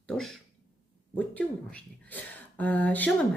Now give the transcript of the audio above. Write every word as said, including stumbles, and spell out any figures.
Тож, будьте уважні. Що ми маємо?